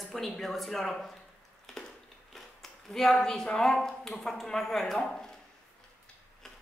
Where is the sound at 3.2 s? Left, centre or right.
Centre.